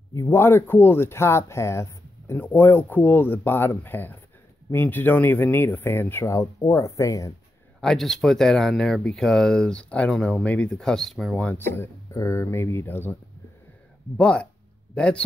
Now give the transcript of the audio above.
You water cool the top half and oil cool the bottom half. Means you don't even need a fan shroud or a fan. I just put that on there because, I don't know, maybe the customer wants it or maybe he doesn't. But that's